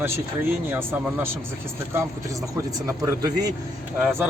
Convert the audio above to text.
Нашій країні, а саме нашим захисникам, котрі знаходяться на передовій. Зараз.